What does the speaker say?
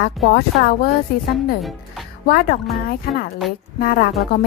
Gouache Flower Season 1 วาดดอกไม้ขนาดเล็ก น่ารักแล้วก็ไม่